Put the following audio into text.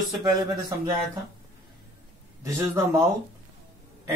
इससे पहले मैंने समझाया था, this is the mouth.